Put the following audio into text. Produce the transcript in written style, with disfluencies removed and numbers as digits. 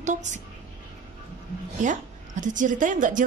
toksik. Ya, ada cerita yang nggak jelas.